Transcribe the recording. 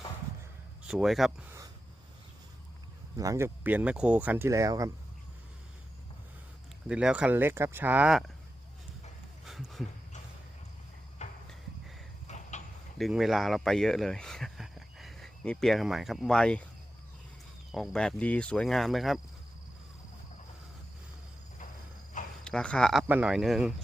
สวยครับ หลังจากเปลี่ยนแมคโครคันที่แล้วครับ คันที่แล้วคันเล็กครับช้า ดึงเวลาเราไปเยอะเลย นี่เปลี่ยนคันใหม่ครับไว ออกแบบดีสวยงามเลยครับ ราคาอัพมาหน่อยนึง